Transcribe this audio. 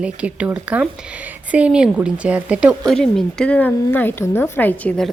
ഇട്ട് കൊടുക്കാം. സേമിയം കൂടി ചേർത്തിട്ട് ഒരു മിനിറ്റ് ഇത് നന്നായിട്ടൊന്ന് ഫ്രൈ ചെയ്തെടുക്കാം.